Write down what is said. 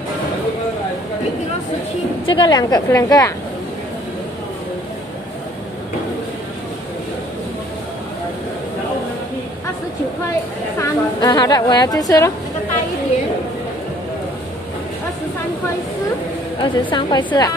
1 kilo 17。这个两个啊。29块3。嗯，好的，我要这次咯。这个大一点，23块4。23块4啊。